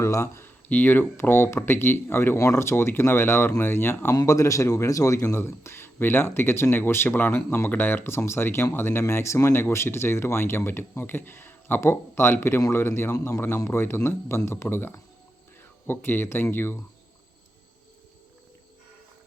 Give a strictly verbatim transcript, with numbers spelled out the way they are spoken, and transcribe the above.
ഉള്ള ഈ ഒരു പ്രോപ്പർട്ടിക്ക് അവർ ഓണർ ചോദിക്കുന്ന വില പറഞ്ഞു കഴിഞ്ഞാൽ അമ്പത് ലക്ഷം രൂപയാണ് ചോദിക്കുന്നത്. വില തികച്ചും നെഗോഷ്യബിളാണ്. നമുക്ക് ഡയറക്റ്റ് സംസാരിക്കാം, അതിന്റെ മാക്സിമം നെഗോഷിയേറ്റ് ചെയ്തിട്ട് വാങ്ങിക്കാൻ പറ്റും. ഓക്കെ, അപ്പോൾ താല്പര്യമുള്ളവരെന്ത് ചെയ്യണം? നമ്മുടെ നമ്പറുമായിട്ടൊന്ന് ബന്ധപ്പെടുക. Okay, thank.